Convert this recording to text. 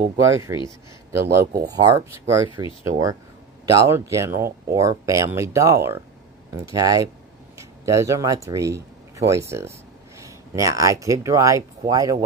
Groceries, the local Harps grocery store, Dollar General, or Family Dollar. Okay? Those are my three choices. Now, I could drive quite a